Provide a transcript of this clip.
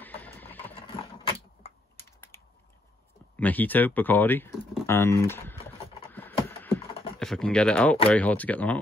Mojito Bacardi, and if I can get it out, very hard to get them out.